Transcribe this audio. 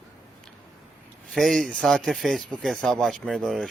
Sahte Facebook hesabı açmayla.